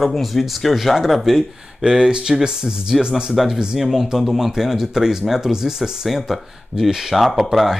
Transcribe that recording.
Alguns vídeos que eu já gravei. Estive esses dias na cidade vizinha montando uma antena de 3,60 metros de chapa para